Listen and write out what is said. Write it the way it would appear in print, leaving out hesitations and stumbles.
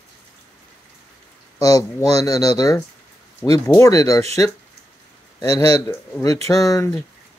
of one another, we boarded our ship and had returned.